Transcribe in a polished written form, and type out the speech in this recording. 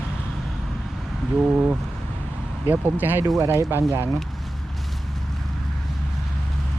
อยู่ เดี๋ยวผมจะให้ดูอะไรบางอย่างเนาะ